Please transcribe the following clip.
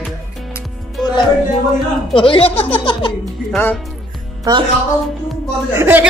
हो गया। हाँ हाँ।